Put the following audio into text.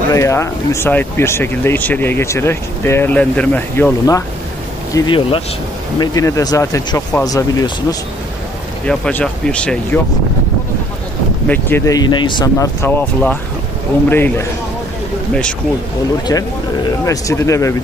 Veya müsait bir şekilde içeriye geçerek değerlendirme yoluna gidiyorlar. Medine'de zaten çok fazla biliyorsunuz yapacak bir şey yok. Mekke'de yine insanlar tavafla, umre ile meşgul olurken Mescid-i Nebevi'de.